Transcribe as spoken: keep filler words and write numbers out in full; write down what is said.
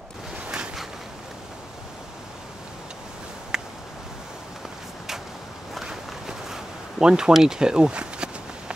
one twenty-two.